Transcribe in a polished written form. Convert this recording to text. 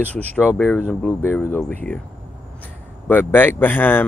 This was strawberries and blueberries over here. But back behind